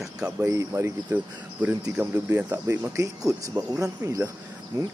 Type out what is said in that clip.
Cakap baik, mari kita berhentikan benda-benda yang tak baik, maka ikut. Sebab orang ni lah mungkin.